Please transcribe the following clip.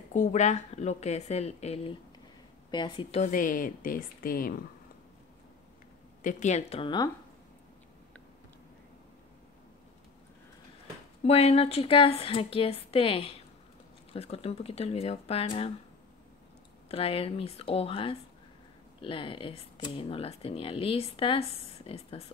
Cubra lo que es el pedacito de fieltro, ¿no? Bueno, chicas, aquí les corté un poquito el video para traer mis hojas. No las tenía listas. Estas.